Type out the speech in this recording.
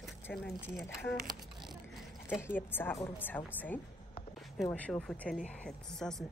الثمن ديالها حتى هي ب 9.99 اورو. ايوا شوفوا تاني هاد الزاز.